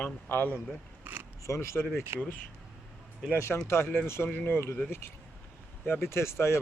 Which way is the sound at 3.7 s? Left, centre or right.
Left.